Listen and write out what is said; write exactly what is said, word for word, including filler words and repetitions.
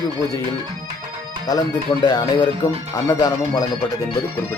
பூஜையில் கலந்து கொண்ட அனைவருக்கும் அன்னதானமும் வழங்கப்பட்டது என்பது குறிப்பிடத்தக்கது.